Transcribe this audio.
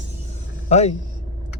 Ay.